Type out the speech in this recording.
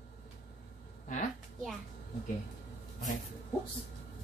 Ha? Yeah. Okay. Okay. Oops.